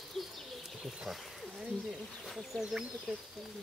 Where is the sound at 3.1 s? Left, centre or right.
Centre.